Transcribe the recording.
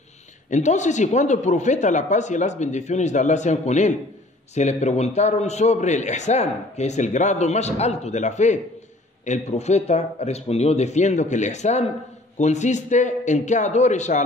Entonces, y cuando el profeta, la paz y las bendiciones de Allah sean con él, se le preguntaron sobre el ihsan, que es el grado más alto de la fe, el profeta respondió diciendo que el ihsan consiste en que adores a